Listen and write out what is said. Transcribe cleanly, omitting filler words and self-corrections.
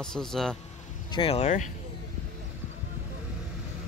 This is a trailer.